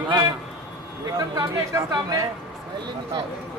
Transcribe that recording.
एकदम सामने, एकदम सामने।